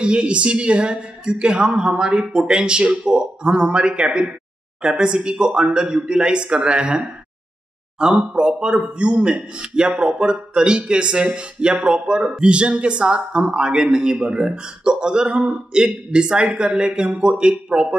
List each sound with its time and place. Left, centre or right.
0.0 s a man's voice: right
8.0 s a man's voice: right